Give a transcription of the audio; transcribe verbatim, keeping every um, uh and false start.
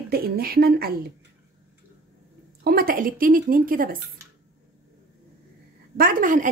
نبدأ ان إحنا نقلب، هما تقلبتين اتنين كده بس. بعد ما هنقلب.